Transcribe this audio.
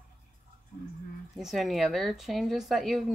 Mm-hmm. Is there any other changes that you've